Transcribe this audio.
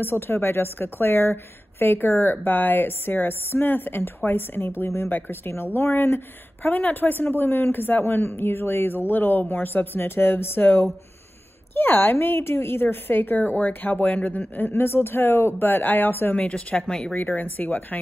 Mistletoe by Jessica Clare, Faker by Sarah Smith, and Twice in a Blue Moon by Christina Lauren. Probably not Twice in a Blue Moon because that one usually is a little more substantive. So yeah, I may do either Faker or A Cowboy Under the Mistletoe, but I also may just check my e-reader and see what kind